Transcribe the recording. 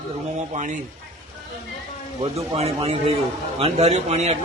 રૂમોમાં પાણી, બધું પાણી પાણી થઈ ગયું. અણધાર્યું પાણી આટલું.